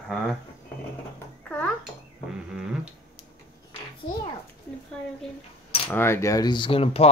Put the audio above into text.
Huh? Mm-hmm. All right, Daddy's gonna pause.